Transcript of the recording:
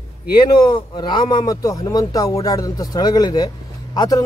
ಏನು ರಾಮ ಮತ್ತು ಹನುಮಂತ ಓಡಾಡಿದಂಥ ಸ್ಥಳಗಳಿದೆ, ಆ ಥರ.